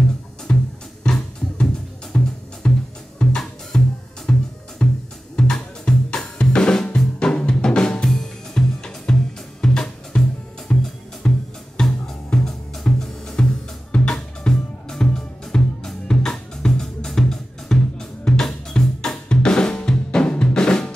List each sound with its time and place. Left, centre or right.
0.5 s music: centre
5.3 s drum kit: centre
9.6 s music: centre